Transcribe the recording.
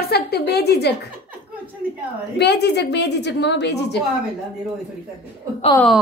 सकते हो बेझिझक। कुछ नहीं। बेझिझक, बेझिझक मामा, बेझिझक। ओ।